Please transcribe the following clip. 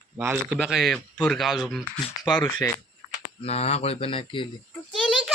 अजून बघा, हे पोरगा अजून पारुश आहे ना, आंघोळी पण नाही केली. तू केली.